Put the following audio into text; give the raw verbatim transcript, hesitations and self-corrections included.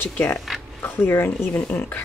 To get clear and even ink.